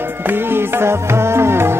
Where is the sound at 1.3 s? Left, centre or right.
Right.